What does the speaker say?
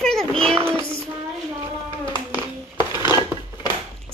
For the views.